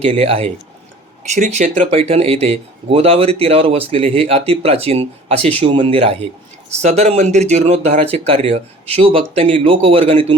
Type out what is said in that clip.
केले आहे. श्री क्षेत्र पैठण येथे गोदावरी तीरावर वसलेले हे अतिप्राचीन असे शिवमंदिर आहे. सदर मंदिर जीर्णोद्धाराचे कार्य शिवभक्तांनी लोकवर्गणीतून.